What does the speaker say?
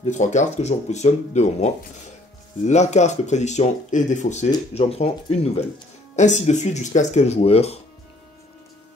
Les trois cartes que je repositionne devant moi. La carte prédiction est défaussée, j'en prends une nouvelle. Ainsi de suite jusqu'à ce qu'un joueur